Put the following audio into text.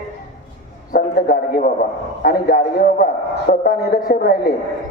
संत गाडगे बाबा. आणि गाडगे बाबा स्वतः निरक्षर राहिले.